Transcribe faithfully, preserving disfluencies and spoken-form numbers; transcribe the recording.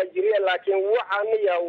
Jiriya, laakiin waxaaniya.